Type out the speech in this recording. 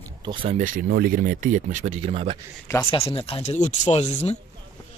95 027 71 21. Краска sini qancha, 30 foizmi?